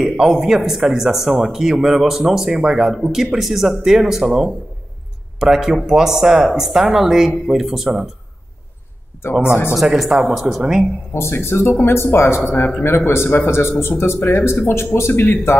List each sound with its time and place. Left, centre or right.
0.0 s a man's voice: centre
9.3 s speech: right
9.8 s a man's voice: centre
11.1 s a man's voice: left
12.4 s speech: left
12.8 s a man's voice: left